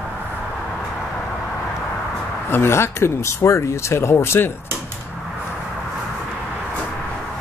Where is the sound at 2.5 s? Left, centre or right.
Left.